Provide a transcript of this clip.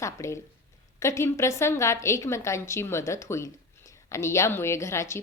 सापडेल. कठीण प्रसंगात एकमेकांची मदत होईल आणि यामुळे घराची.